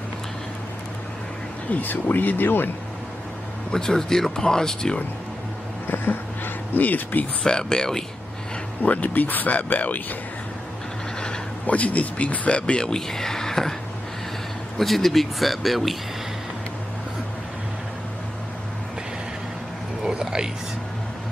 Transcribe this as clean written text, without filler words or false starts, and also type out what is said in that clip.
Hey, so what are you doing? What's those little paws doing? Huh? Me, this big fat belly. What the big fat belly? What's in this big fat belly? Huh? What's in the big fat belly? Oh, the ice.